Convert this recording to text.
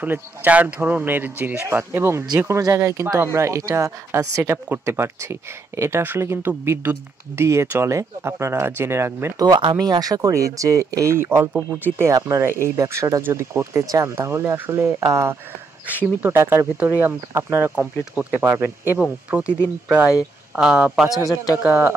আসলে চার ধরনের জিনিস পাচ্ছি এবং যে কোনো জায়গায় কিন্তু আমরা এটা সেট আপ করতে পারছি। এটা আসলে কিন্তু বিদ্যুৎ দিয়ে চলে, আপনারা জেনে রাখবেন। তো আমি আশা করি যে এই অল্প পুঁজিতে আপনারা এই ব্যবসাটা যদি করতে চান তাহলে আসলে সীমিত টাকার ভিতরেই আপনারা কমপ্লিট করতে পারবেন এবং প্রতিদিন প্রায় ৫,০০০ টাকা।